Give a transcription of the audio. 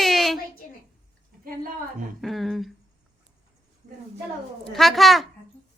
खा खा.